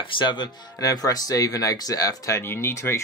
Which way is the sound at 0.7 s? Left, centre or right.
Left.